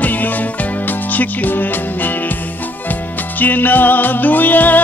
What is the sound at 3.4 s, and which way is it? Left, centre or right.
Music, left.